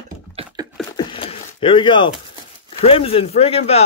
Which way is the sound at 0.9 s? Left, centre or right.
Centre.